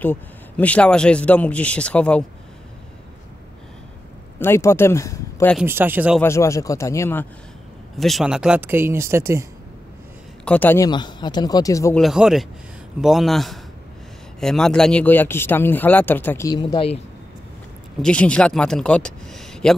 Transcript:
Myślała, że jest w domu, gdzieś się schował. No i potem po jakimś czasie zauważyła, że kota nie ma. Wyszła na klatkę i niestety kota nie ma. A ten kot jest w ogóle chory, bo ona ma dla niego jakiś tam inhalator taki i mu daje. 10 lat ma ten kot. Ja